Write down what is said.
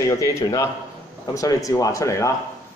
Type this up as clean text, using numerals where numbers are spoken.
個基團啦，咁所以你照畫出嚟啦。